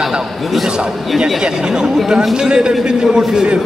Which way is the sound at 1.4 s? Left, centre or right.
Centre.